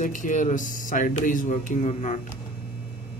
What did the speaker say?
Check here Sidery is working or not.